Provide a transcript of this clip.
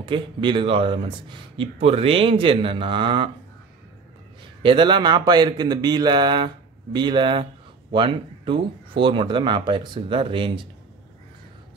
Okay, பியில் இருக்கிற all elements. இப்போ ரேஞ்ச் என்னன்னா, எதெல்லாம் மேப் ஆகிருக்கு இந்த பியில்? 1 2 4 மட்டும் தான் மேப் ஆயிருக்கு. ஸோ இதுதான் ரேஞ்ச்.